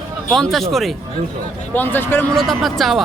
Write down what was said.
50 করে, 50 করে মূলত আপনার চাওয়া।